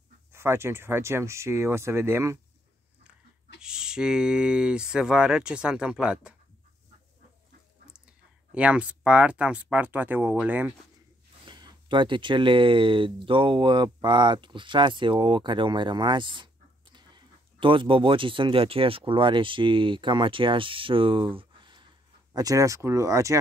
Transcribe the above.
Facem ce facem și o să vedem. Și să vă arăt ce s-a întâmplat. I-am spart, am spart toate ouăle. Toate cele 2, 4, 6 ouă care au mai rămas. Toți bobocii sunt de aceeași culoare și cam aceeași